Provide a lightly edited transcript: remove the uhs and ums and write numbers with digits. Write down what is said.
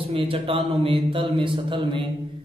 में, चट्टानों में, तल में, स्थल में।